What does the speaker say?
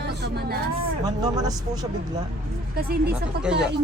Pagkamanas. Namanas po siya bigla. Kasi hindi sa Bakit kaya? pagkain.